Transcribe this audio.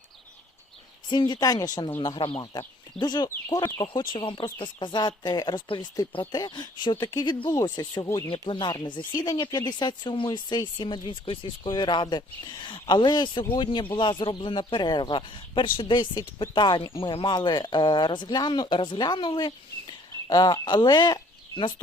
Всім вітання, шановна громада. Дуже коротко хочу вам просто сказати, розповісти про те, що таки відбулося сьогодні пленарне засідання 57-ї сесії Медвинської сільської ради. Але сьогодні була зроблена перерва. Перші 10 питань ми мали розглянули, але наступне.